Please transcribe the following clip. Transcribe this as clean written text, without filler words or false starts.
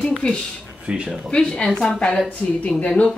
Eating fish. Fish. Fish and some pellets he eating. There are no.